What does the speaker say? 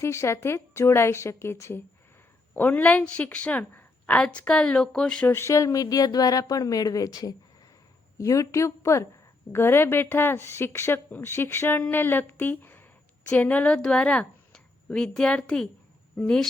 સાથે જોડાઈ શકે છે. ઓનલાઈન શિક્ષણ આજકાલ લોકો સોશિયલ મીડિયા દ્વારા પણ મેળવે છે. યુટ્યુબ પર ઘરે બેઠા શિક્ષણને લગતી ચેનલો દ્વારા વિદ્યાર્થી.